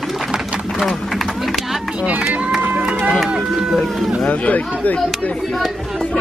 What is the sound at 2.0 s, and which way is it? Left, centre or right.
Speech, right.